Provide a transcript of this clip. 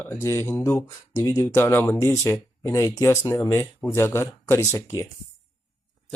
જે હિન્દુ દેવી દેવતાઓના મંદિર છે એના ઇતિહાસને અમે ઉજાગર કરી શકીએ.